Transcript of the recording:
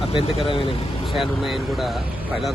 అభ్యంతరకరమైన విషయాలు ఉన్నాయని కూడా ట్రైలర్.